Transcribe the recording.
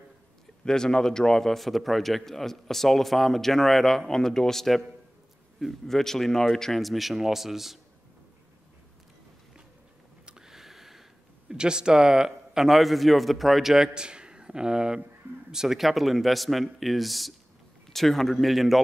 there's another driver for the project, a solar farm, a generator on the doorstep, virtually no transmission losses. Just an overview of the project. So the capital investment is $200 million.